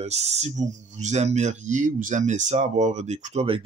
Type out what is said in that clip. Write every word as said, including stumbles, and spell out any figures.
Si vous, vous aimeriez, vous aimez ça, avoir des couteaux avec